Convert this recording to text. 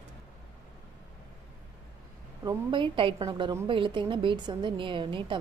ரொம்ப டைட் பண்ணக்கூடாது. ரொம்ப இழுத்திங்கன்னா பீட்ஸ் வந்து நீட்டாக.